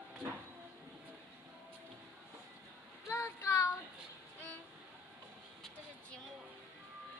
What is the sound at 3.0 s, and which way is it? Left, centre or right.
Child singing, left.